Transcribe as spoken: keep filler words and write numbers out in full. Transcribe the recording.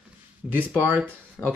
This part, okay.